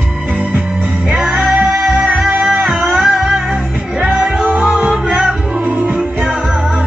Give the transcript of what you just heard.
Ya.